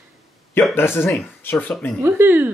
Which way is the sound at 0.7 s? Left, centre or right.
Left.